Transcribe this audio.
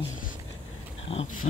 How fun.